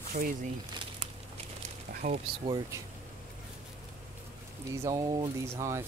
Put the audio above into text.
Crazy. I hope it's work. All these hives.